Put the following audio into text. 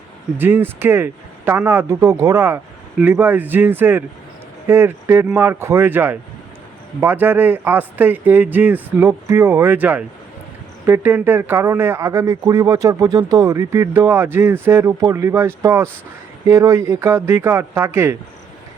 জিন্সকে টানা দুটো ঘোড়া লিভাইস জিন্সের ট্রেডমার্ক হয়ে যায়। বাজারে আসতেই এই জিন্স লোকপ্রিয় হয়ে যায়। পেটেন্টের কারণে আগামী 20 বছর পর্যন্ত রিপিট দেওয়া জিন্সের উপর লিভাইস স্ট্রস এরই একাধিকার থাকে।